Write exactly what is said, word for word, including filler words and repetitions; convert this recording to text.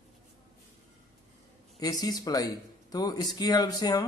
AC supply. तो इसकी help से हम।